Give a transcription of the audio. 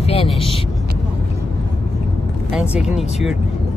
Finish. En se keni kqyrë.